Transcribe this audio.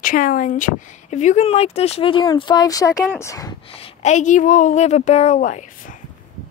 Challenge. If you can like this video in 5 seconds, Aggie will live a better life.